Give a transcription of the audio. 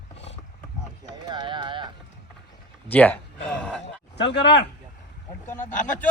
જ્યાં. ચલ કરણ.